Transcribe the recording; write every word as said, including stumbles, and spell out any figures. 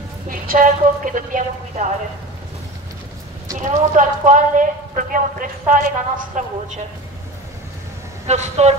Il cieco che dobbiamo guidare, il muto al quale dobbiamo prestare la nostra voce, lo storpio.